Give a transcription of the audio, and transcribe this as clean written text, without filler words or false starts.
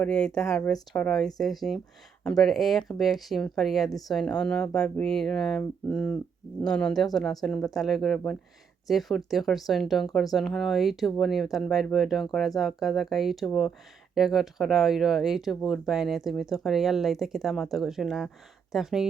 করিয়া ইতা হারভেস্ট করা হয়েছে শিম। আমরা এক ব্যাগ শিম ফারিয়া দিছেন। অন বাবির ননদ একজন আছেন, আমরা তালে করে বোন যে ফুর্তি করছেন, ডং করছেন। ওখানে ইউটিউব নিয়ে তান বাইর বয়ে ডং করা যাওয়া জায়গা ইউটিউব রেকর্ড করা হইর, ইউটিউব উঠবাই নে তুমি তো করে ইয়াল্লা ইতা কিতা মাতো গেছো না। তা আপনি।